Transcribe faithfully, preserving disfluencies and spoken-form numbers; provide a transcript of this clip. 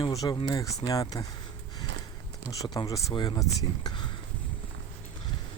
Вже в них зняти, тому що там вже своя націнка.